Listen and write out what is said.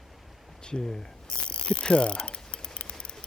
그렇지. 히트.